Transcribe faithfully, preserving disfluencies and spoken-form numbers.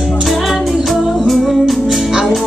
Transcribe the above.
Drive me home. I